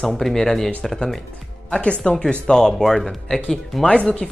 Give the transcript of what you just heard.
São primeira linha de tratamento. A questão que o Stahl aborda é que, mais do que